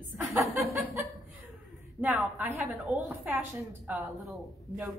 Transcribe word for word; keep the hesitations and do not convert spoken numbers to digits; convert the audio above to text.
Now, I have an old-fashioned uh, little note.